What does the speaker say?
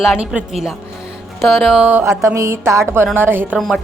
आणि पृथ्वीला. तर आता मी ताट बनवणार आहे. तर.